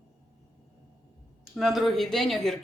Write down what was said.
На другий день огірки.